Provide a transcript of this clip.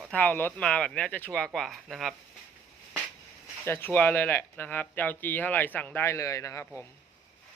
ถ้าเอารถมาแบบนี้จะชัวร์กว่านะครับ จะชัวร์เลยแหละนะครับ LG เท่าไหร่สั่งได้เลยนะครับผม